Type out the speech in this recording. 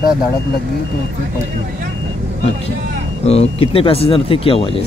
धड़क लगी तो उससे पलटी. अच्छा, कितने पैसेंजर थे, क्या हुआ जैसे?